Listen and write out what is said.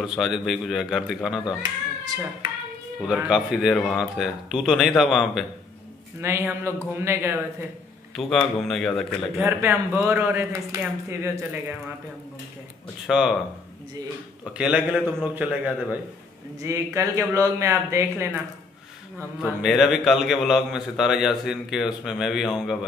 और साजिद भाई को जो है घर दिखाना था। अच्छा। तो उधर काफी देर वहाँ थे। तू तो नहीं था वहाँ पे? नहीं, हम लोग घूमने गए हुए थे। तू कहाँ घूमने गया था अकेला? घर पे हम बोर हो रहे थे, इसलिए हम सीवियो चले गए, वहाँ पे हम घूम के। अच्छा जी। तो अकेले अकेले तुम लोग चले गए थे भाई? जी, कल के व्लॉग में आप देख लेना। तो मेरा भी कल के व्लॉग में सितारा यासीन के उसमें मैं भी आऊँगा भाई।